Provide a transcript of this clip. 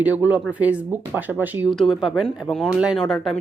ভিডিওগুলো আপনার ফেসবুক পাশাপাশি ইউটিউবে পাবেন এবং অনলাইন অর্ডারটা আমি।